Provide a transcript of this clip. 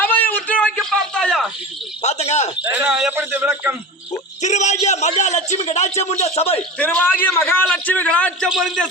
சபையை உற்று நோக்கி பார்த்தாயா? பாத்தங்க. என்ன எப்படி விளக்கம்? திருவாகிய மகாலட்சுமி கடாட்சம் உண்ட சபை. திருவாகிய மகாலட்சுமி கடாட்சம் பொருந்திய.